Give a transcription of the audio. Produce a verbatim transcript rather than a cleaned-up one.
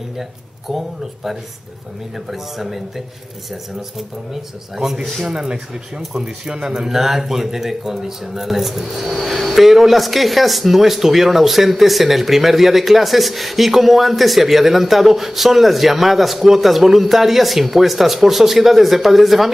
Con los padres de familia precisamente, y se hacen los compromisos. ¿Condicionan la inscripción? ¿Condicionan algún tipo de... Nadie debe condicionar la inscripción. Pero las quejas no estuvieron ausentes en el primer día de clases y, como antes se había adelantado, son las llamadas cuotas voluntarias impuestas por sociedades de padres de familia.